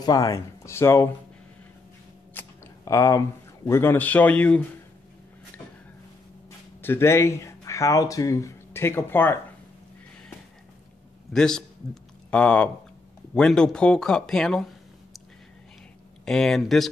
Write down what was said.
Fine. So we're going to show you today how to take apart this window pull cup panel and this.